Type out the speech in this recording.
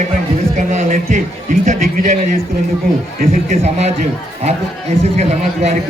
పురస్కారాలు ఎత్తి ఇంత దిగ్విజయంగా చేసుకున్నందుకు ఎస్ఎస్కే సమాజ్ వారికి.